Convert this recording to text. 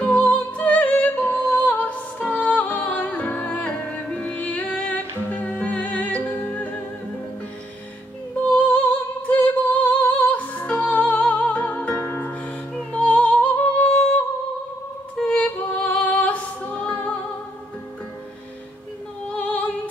Non ti bastan le mie pene, non ti bastan, non ti bastan, non.